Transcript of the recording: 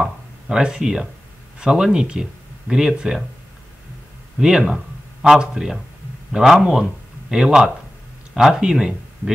Россия. Салоники, Греция. Вена, Австрия. Рамон, Эйлат. Афины,